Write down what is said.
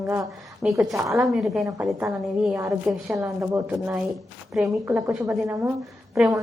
మీకు చాలా మెరుగైన ఫలితాలు అనేవి ఆరోగ్య విషయంలో అందబోతున్నాయి. ప్రేమికులకు శుభదినము. ప్రేమ.